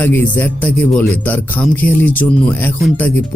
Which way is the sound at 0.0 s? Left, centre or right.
Centre.